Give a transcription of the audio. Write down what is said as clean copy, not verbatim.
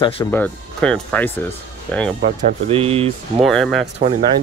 Section, but clearance prices. Dang, $1.10 for these. More Air Max 29.